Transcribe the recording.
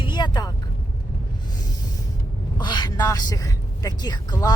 Креветок. Ох, наших таких класних.